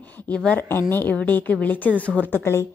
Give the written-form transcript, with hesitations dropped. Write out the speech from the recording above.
ഇവർ എന്നെ ഇവിടേക്ക് വിളിച്ചത് സുഹൃത്തുക്കളെ.